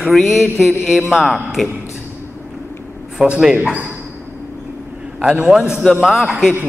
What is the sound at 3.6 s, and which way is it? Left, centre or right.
Speech, right.